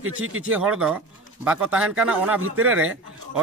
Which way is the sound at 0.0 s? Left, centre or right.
Right.